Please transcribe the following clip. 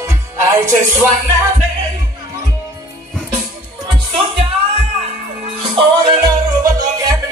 I just wanna be สุดยอดโอ้แล้วรู้ว่าต้องแค่เป็น